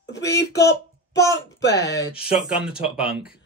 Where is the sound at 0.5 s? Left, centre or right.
Centre.